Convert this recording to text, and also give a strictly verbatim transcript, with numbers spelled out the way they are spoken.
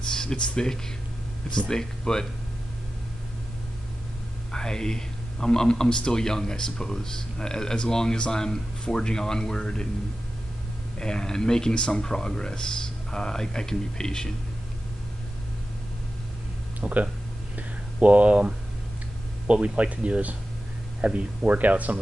It's, it's thick. It's thick, but I I'm, I'm I'm still young, I suppose. As long as I'm forging onward and and making some progress, uh, I, I can be patient. Okay. Well, um, what we'd like to do is have you work out some.